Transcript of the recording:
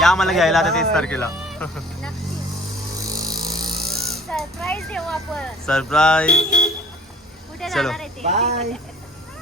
या मला घ्यायला आता 30 तारखेला. नक्की सरप्राईज देऊ आपण. सरप्राईज. चलो. कुठे जाणार आहे ते? बाय.